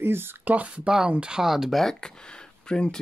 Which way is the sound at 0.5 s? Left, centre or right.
Centre.